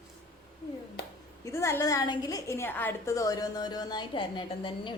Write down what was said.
ഇത് നല്ലതാണെങ്കിൽ ഇനി അടുത്തത് ഓരോന്നോരോന്നായിട്ട് അരുണേട്ടൻ തന്നെ.